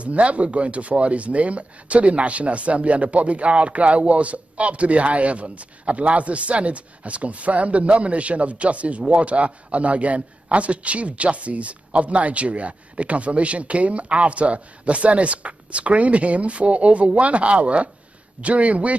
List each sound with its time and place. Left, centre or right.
0.0 s speech: right